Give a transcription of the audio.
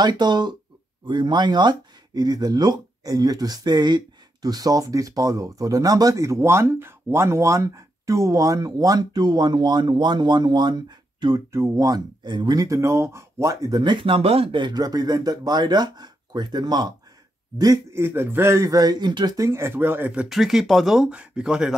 Title reminds us it is the look and you have to say it to solve this puzzle. So the numbers is 1, 1, 1, 2, 1, 1, 2, 1, 1, 1, 1, 1, 2, 2, 1. And we need to know what is the next number that is represented by the question mark. This is a very, very interesting as well as a tricky puzzle because as